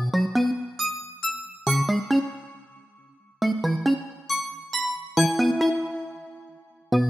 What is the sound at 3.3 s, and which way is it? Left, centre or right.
Music, centre.